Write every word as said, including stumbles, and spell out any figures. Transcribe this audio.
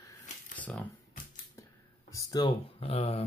So, still, uh,